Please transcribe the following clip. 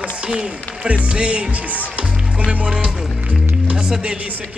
Assim, presentes, comemorando essa delícia aqui.